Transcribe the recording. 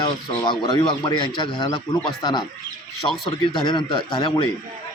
रवी वाघमारे यांच्या घराला कुलूप असताना शॉर्ट सर्किट झाल्यामुळे.